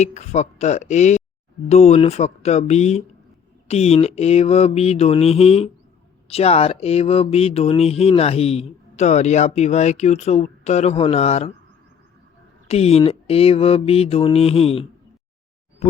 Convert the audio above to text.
1 फक्त ए, 2 फक्त बी, 3 ए व बी दोन्हीही, 4 ए व बी दोन्हीही नाही. तर या PYQचं उत्तर होणार 3 ए व बी दोन्हीही.